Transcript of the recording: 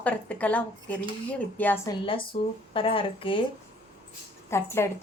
சாப்பிட்றதுக்கெல்லாம் பெரிய வித்தியாசம் இல்லை, சூப்பராக இருக்குது. தட்டில் எடுத்து.